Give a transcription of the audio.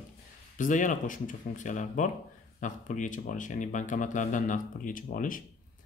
Bizda yana qo'shimcha funksiyalar bor. Naqd pul yechib olish, ya'ni bankomatlardan naqd pul yechib olish.